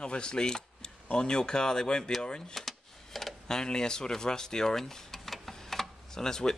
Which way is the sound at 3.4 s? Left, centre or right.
Centre.